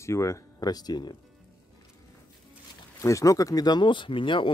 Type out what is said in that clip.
Красивое растение. Значит, но как медонос меня он